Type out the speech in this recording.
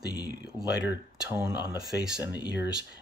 The lighter tone on the face and the ears.